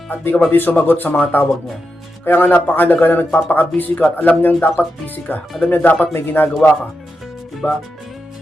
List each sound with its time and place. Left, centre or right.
0.1 s a man's voice: left
7.6 s speech: left